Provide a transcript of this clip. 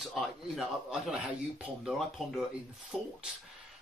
I don't know how you ponder. I ponder in thought.